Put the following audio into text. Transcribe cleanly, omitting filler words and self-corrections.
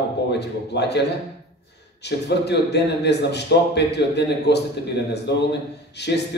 Повеќе го плаќале. Четвртиот ден е не знам што, петтиот ден е гостите биле незадоволни, шестиот